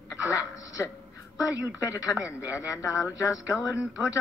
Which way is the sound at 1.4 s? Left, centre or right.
Left.